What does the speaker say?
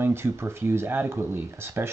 To perfuse adequately, especially.